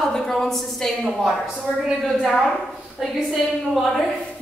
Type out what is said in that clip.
How the girl wants to stay in the water. So we're going to go down like you're staying in the water.